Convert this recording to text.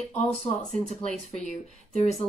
It all slots into place for you. There is a